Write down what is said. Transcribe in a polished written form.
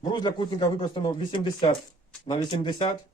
Брус для кутника використано 80 на 80.